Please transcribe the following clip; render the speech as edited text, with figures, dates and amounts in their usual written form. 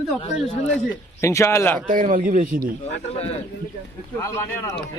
ইনশাআল্লাহ। টাকার মাল কি বেশি নেই?